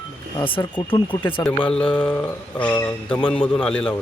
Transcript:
Sir, कुठून कुठे चालू? माल दमनमधून आलेला होता.